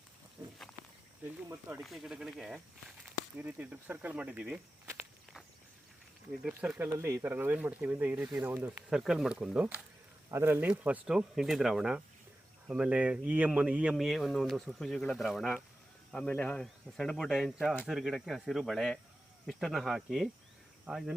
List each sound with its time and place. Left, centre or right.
1.8 s speech: centre
3.3 s speech: right
4.9 s walk: centre
6.7 s speech: right
8.9 s speech: centre
10.3 s speech: right
10.7 s speech: right
11.1 s speech: centre
13.9 s speech: centre
16.1 s speech: left
16.6 s speech: centre